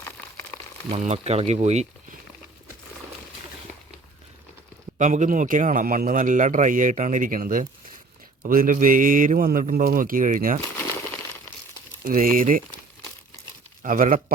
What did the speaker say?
മണ്ണൊക്കെ ഇളകി പോയി. അപ്പം നമുക്ക് നോക്കിയാൽ കാണാം മണ്ണ് നല്ല ഡ്രൈ ആയിട്ടാണ് ഇരിക്കണത്. അപ്പോൾ ഇതിന്റെ വേര് വന്നിട്ടുണ്ടോ എന്ന് നോക്കി കഴിഞ്ഞാൽ വേര് അവരുടെ.